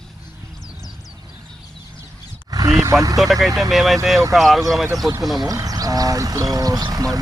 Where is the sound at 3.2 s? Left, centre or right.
Centre.